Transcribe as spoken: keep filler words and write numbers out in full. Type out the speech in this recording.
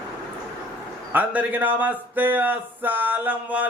అందరికి నమస్తే, అస్సలం.